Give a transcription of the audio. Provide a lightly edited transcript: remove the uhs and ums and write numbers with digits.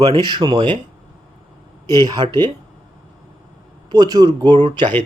কোরবানির সময়ে এই হাটে প্রচুর গরুর চাহিদা।